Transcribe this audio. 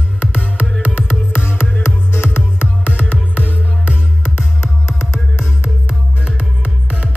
(no speech)